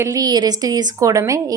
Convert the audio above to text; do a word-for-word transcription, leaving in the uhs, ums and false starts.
వెళ్ళి రెస్ట్ తీసుకోవడమే.